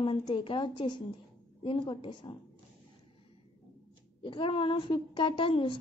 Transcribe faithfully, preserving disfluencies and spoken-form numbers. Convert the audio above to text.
అంతే, ఇక్కడ వచ్చేసింది. దీన్ని కొట్టేసాము. ఇక్కడ మనం ఫ్లిప్కార్ట్ అని చూస్తున్నాం.